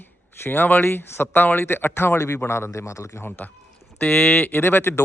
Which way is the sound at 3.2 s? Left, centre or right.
Left.